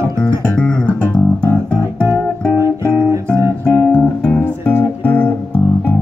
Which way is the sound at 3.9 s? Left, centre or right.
Left.